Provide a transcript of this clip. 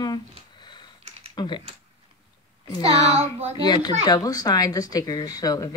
Okay. Now, you have to double side the stickers, so if